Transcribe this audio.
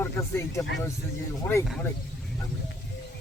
আমার কাছে এইটা মনে হচ্ছে যে অনেক অনেক। আমি।